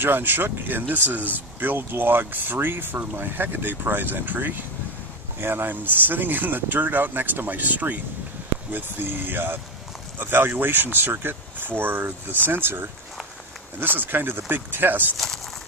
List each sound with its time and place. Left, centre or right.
0.0 s speech: right
15.1 s speech: centre